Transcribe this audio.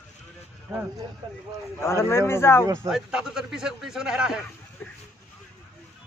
আমাদের মেয়ে যাও। দাদুর পিছনে পিছনে হেরা।